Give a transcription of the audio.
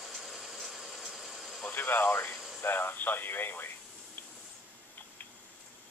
Well, too bad already that I shot you anyway.